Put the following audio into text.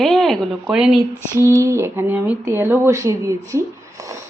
এগুলো করে নিচ্ছি। এখানে আমি তেলও বসিয়ে দিয়েছি।